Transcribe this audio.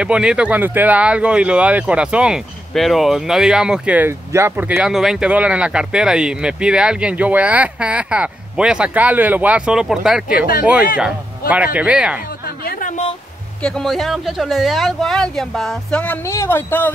Es bonito cuando usted da algo y lo da de corazón, pero no digamos que ya porque yo ando $20 en la cartera y me pide alguien, yo voy a sacarlo y lo voy a dar solo por tal que oigan, para que vean. O también, Ramón, que como dijeron los muchachos, le dé algo a alguien, va, son amigos y todo.